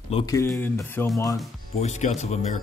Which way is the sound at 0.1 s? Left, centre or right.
Centre.